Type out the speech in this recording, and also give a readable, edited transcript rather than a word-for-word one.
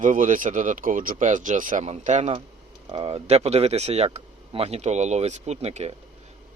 Виводиться додатково GPS GSM антена. Де подивитися, як магнітола ловить спутники?